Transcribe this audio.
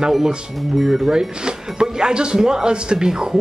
Now it looks weird, right? But yeah, I just want us to be cool.